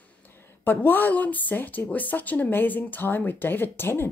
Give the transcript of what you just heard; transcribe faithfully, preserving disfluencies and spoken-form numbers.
But while on set, it was such an amazing time with David Tennant.